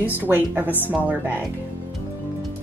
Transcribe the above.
Weight of a smaller bag.